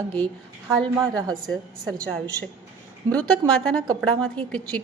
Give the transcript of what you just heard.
અંગે હાલમાં રહસ્ય સર્જાયું છે. મૃતક માતાના કપડામાંથી એક ચીટ.